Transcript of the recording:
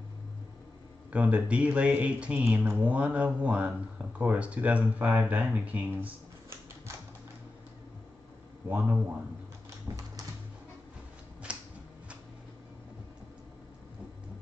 Going to Delay 18, 1 of 1. Of course, 2005 Diamond Kings. 1 of 1.